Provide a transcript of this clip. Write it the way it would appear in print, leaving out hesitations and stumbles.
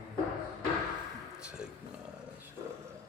Çekme. Şöyle.